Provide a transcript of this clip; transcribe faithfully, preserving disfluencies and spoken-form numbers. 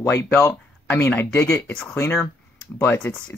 White belt. I mean, I dig it. It's cleaner, but it's, it's